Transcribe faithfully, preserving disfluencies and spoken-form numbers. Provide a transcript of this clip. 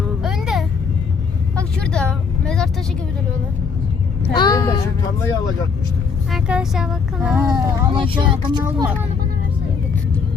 Önde. Bak şurada mezar taşı gibi duruyorlar. Aa, Şu tarlayı alacakmıştık. Arkadaşlar bakın Ha, orada. Alacağını almadım. Parmağını bana versene.